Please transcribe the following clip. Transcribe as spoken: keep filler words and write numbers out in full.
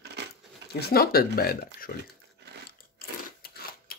It's not that bad actually.